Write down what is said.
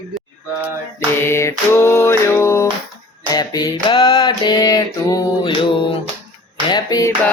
Birthday to you, happy birthday to you, happy.